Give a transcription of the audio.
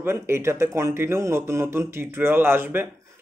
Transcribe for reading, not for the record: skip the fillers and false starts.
এইটাতে কন্টিনিউ নতুন নতুন টিউটোরিয়াল আসবে।